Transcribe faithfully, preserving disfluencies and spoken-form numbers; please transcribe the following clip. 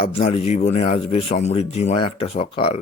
আপনার জীবনে আসবে সমৃদ্ধিময় একটা সকাল।